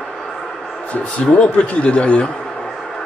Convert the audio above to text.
C'est vraiment petit là derrière.